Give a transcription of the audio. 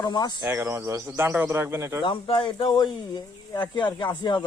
মাস। 11 মাস বয়স। দামটা কত রাখবেন এটা? দামটা এটা ওই একই আর কি, 80,000।